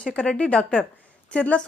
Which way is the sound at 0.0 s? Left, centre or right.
Centre.